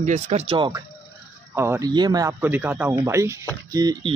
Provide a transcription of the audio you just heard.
मंगेशकर चौक। और ये मैं आपको दिखाता हूँ भाई कि।